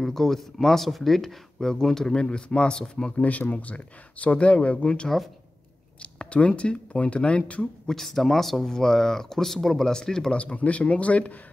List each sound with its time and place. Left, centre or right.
0.0 s speech: centre
3.2 s speech: left
7.8 s speech: centre
10.3 s speech: left